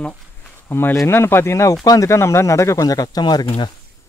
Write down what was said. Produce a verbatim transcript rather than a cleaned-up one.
ஆமாம், இதில் என்னென்னு பார்த்தீங்கன்னா உட்காந்துட்டா நம்மளால் நடக்க கொஞ்சம் கஷ்டமாக இருக்குங்க.